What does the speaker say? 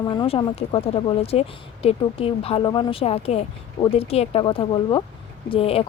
মানুষ আমাকে কথাটা বলেছে, টেটু কি ভালো মানুষে আঁকে? ওদেরকে একটা কথা বলবো যে।